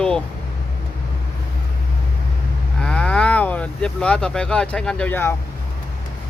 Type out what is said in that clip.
อ้าวเรียบร้อยต่อไปก็ใช้งานยาวๆ